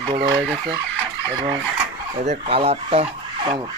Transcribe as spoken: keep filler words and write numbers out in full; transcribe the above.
বড় হয়ে গেছে এবং এদের কালারটা চমৎকার।